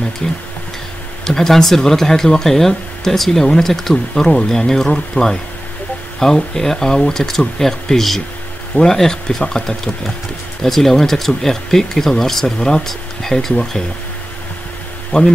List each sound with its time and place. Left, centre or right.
0.2 s speech: centre
15.1 s speech: left